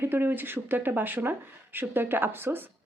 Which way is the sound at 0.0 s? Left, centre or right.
Right.